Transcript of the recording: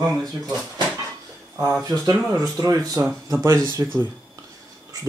Главное свекла. А все остальное уже строится на базе свеклы. Потому что